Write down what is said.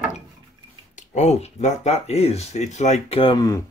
Oh, that is. It's like